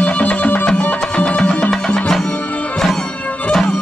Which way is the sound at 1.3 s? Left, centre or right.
Left.